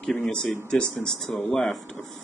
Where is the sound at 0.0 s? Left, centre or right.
Centre.